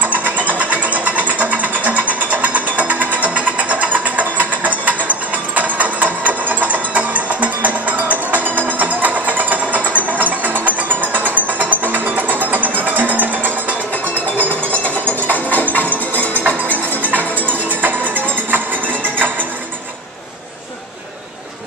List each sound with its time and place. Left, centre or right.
0.0 s vehicle: right
8.7 s music: right
15.2 s music: left
17.0 s music: right